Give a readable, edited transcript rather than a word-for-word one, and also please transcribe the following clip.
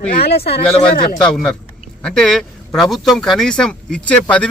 ఇవాళ వాళ్ళు చెప్తా ఉన్నారు. అంటే ప్రభుత్వం కనీసం ఇచ్చే 10,000.